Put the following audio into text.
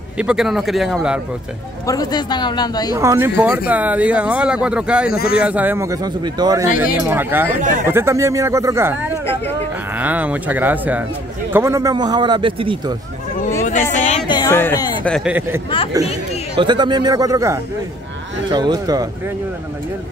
¿Y por qué no nos querían hablar, pues, usted? Porque ustedes están hablando ahí. No, no importa, digan hola 4K y nosotros ya sabemos que son suscriptores y venimos acá. ¿Usted también mira 4K? Ah, muchas gracias. ¿Cómo nos vemos ahora vestiditos? Decente, hombre. Sí. Más piqui. ¿Usted también mira 4K? Mucho gusto.